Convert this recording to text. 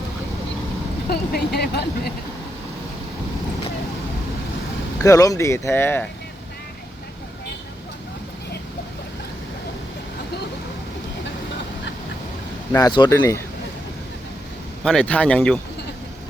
คืออารมณ์ดีแท้ หน้าสดด้วยนี่ เพราะในท่ายังอยู่